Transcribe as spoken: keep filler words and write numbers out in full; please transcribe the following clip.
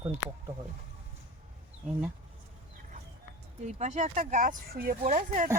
এখন পোক্ত হবে, এই না। এই পাশে একটা গাছ শুয়ে পড়েছে।